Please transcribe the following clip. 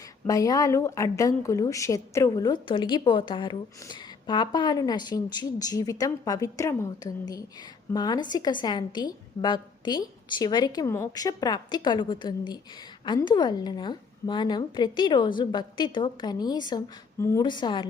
భయాలు, అడ్డంకులు, శత్రువులు తొలగిపోతారు. పాపాలు నశించి జీవితం పవిత్రమవుతుంది. మానసిక శాంతి, భక్తి, చివరికి మోక్ష ప్రాప్తి కలుగుతుంది. అందువలన మనం ప్రతిరోజు భక్తితో కనీసం 3 సార్లు.